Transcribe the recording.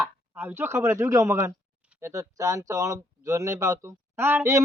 આવી તો ખબર હતી કેવું મગન. એ તો ચાંદ ચવાણું જોર નહીં ભાવતું. તાણ. એ.